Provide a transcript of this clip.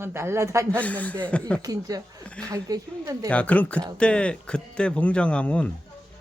날라다녔는데 이렇게 이제 가기가 힘든 데가 야, 그럼 됐다고. 그때 봉정암은